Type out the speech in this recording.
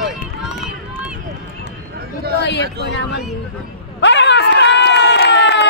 तो एक पण आम्हाला. अरे मस्त!